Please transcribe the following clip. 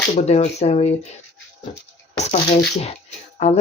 Буде оце спагеті. Але